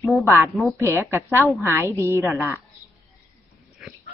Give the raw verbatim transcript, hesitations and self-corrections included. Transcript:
หมู่บาดหมู่แผลก็เซาหายดีแล้วล่ะ